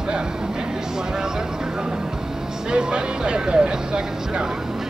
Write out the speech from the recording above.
Save money and get there. 10 seconds counting.